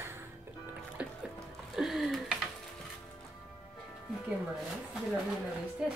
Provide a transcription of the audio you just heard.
¿Y qué más? De la Bella y la Bestia.